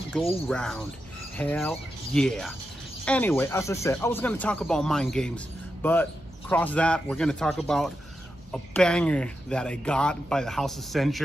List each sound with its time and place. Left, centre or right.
0.1 s speech: centre